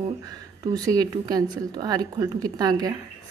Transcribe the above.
2 से ये 2 कैंसिल, तो R equal to कितना आ गया?